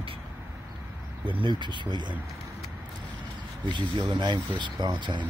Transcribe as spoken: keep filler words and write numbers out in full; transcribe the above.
With NutraSweet in, which is the other name for aspartame.